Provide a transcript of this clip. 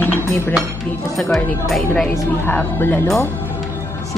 Ni Brett dito sa garlic fried rice, we have bulalo,